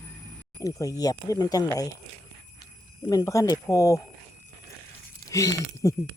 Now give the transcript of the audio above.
มันข่อยเหยียบหรือมันจังได มันบ่คันได้โพ